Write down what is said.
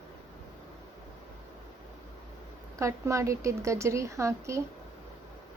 Cut ಮಾಡಿಟ್ಟಿದ್ದ ಗಜ್ಜರಿ ಹಾಕಿ.